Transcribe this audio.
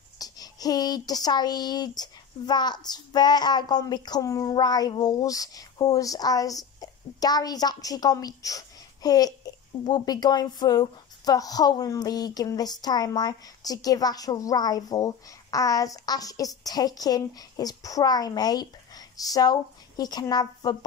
He decided that they are going to become rivals, who's as Gary's actually going to be, he will be going through the Hoenn League in this timeline to give Ash a rival, as Ash is taking his Primeape so he can have the